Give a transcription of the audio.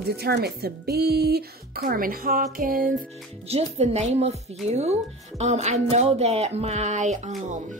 Determined to Be, Carmen Hawkins, just to name a few. I know that my